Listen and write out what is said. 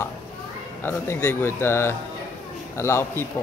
I don't think they would allow people.